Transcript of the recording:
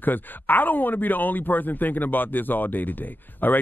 Because I don't want to be the only person thinking about this all day today. All right.